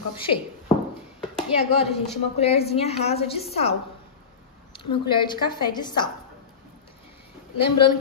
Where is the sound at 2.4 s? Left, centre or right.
Centre.